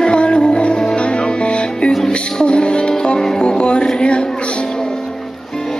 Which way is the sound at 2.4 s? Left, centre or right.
Left.